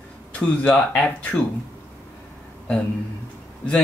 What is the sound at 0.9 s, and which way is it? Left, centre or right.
Speech, centre.